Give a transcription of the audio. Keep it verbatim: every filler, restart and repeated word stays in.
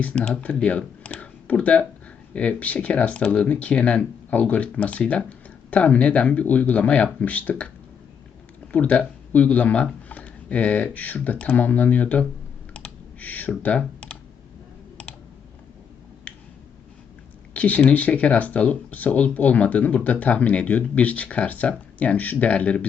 Hatırlayalım. Burada e, bir şeker hastalığını K N N algoritmasıyla tahmin eden bir uygulama yapmıştık. Burada uygulama e, şurada tamamlanıyordu. Şurada kişinin şeker hastalığı olup olmadığını burada tahmin ediyordu. Bir çıkarsa, yani şu değerleri biz